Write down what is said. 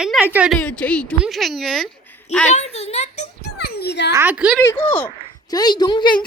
맨날 저래요. 저희 동생은. 이 정도는 뚱뚱합니다. 아, 그리고 저희 동생.